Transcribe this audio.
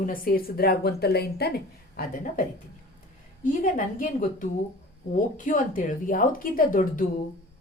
ಸೇರಿಸಿದ್ರೆ ಆಗುವಂಥ ಲೈನ್ ತಾನೆ, ಅದನ್ನು ಬರಿತೀನಿ. ಈಗ ನನಗೇನು ಗೊತ್ತು? OQ ಅಂತ ಹೇಳೋದು ಯಾವುದಕ್ಕಿಂತ ದೊಡ್ಡದು?